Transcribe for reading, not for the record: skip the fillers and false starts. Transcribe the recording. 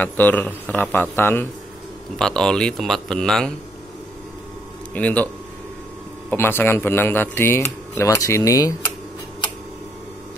Atur kerapatan, tempat oli, tempat benang. Ini untuk pemasangan benang tadi lewat sini.